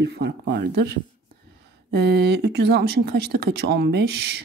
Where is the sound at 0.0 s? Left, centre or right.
Right.